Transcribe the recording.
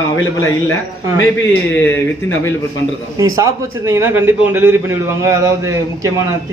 அவைலபிளாக இல்லை, maybe within available பண்ணுறதா. நீங்கள் ஷாப் வச்சிருந்தீங்கன்னா கண்டிப்பாக டெலிவரி பண்ணி விடுவாங்க. அதாவது முக்கியமான.